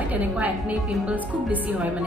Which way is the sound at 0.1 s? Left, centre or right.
Right.